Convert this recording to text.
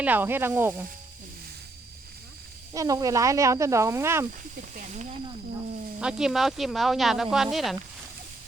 แล้วเฮ็ดละโงก เนี่ยนกได้หลายแล้วแต่ดอกงาม เป็นแปลนไม่ได้นอน เอาจิ้มเอาจิ้มเอาหยาดเอาก้อนนี่นั่น